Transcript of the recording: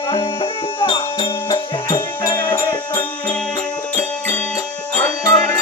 ஏ அள்ளி தரவே சொன்னேன்.